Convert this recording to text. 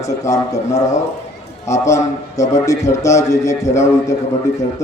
काम करणार आहोत. आपण कबड्डी खेळताय, जे जे खेळाडू इथे कबड्डी खेळतात.